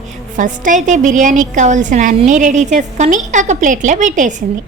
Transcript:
First అయితే బిర్యానీకి కావాల్సిన అన్నీ రెడీ చేసుకొని ఒక ప్లేట్లో పెట్టేసింది.